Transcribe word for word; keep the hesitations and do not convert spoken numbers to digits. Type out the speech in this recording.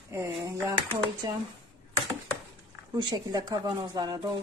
E, yağ koyacağım. Bu şekilde kavanozlara dolduruyorum.